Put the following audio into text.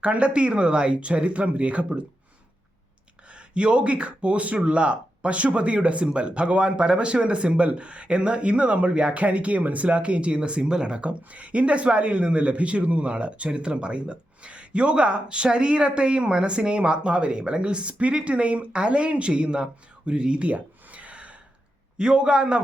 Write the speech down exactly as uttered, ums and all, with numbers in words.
കണ്ടെത്തിയിരുന്നതായി ചരിത്രം രേഖപ്പെടുന്നു. Yogic പോസ്റ്റിലുള്ള പശുപതിയുടെ symbol, ഭഗവാൻ പരമശിവന്റെ symbol എന്ന് ഇന്ന് നമ്മൾ വ്യാഖ്യാനിക്കുകയും മനസ്സിലാക്കുകയും ചെയ്യുന്ന സിമ്പൽ അടക്കം ഇൻഡസ് വാലിയിൽ നിന്ന് ലഭിച്ചിരുന്നു എന്നാണ് ചരിത്രം പറയുന്നത്. യോഗ ശരീരത്തെയും മനസ്സിനെയും ആത്മാവിനെയും അല്ലെങ്കിൽ സ്പിരിറ്റിനെയും അലൈൻ ചെയ്യുന്ന ഒരു രീതിയാണ് യോഗ എന്ന.